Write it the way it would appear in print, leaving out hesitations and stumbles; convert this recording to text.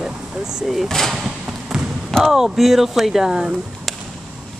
Let's see. Oh, beautifully done.